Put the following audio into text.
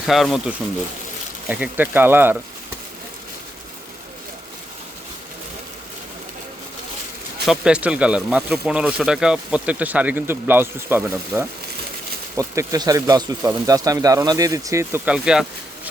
দেখার মতো সুন্দর এক একটা কালার, সব পেস্টেল কালার, মাত্র 1500 টাকা। প্রত্যেকটা শাড়ি কিন্তু ব্লাউজ পিস পাবেন আপনারা, প্রত্যেকটা শাড়ি ব্লাউজ পিস পাবেন। জাস্ট আমি ধারণা দিয়ে দিচ্ছি। তো কালকে।